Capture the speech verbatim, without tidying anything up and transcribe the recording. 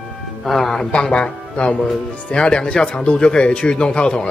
啊，很棒吧？那我们等一下量一下长度就可以去弄套筒了。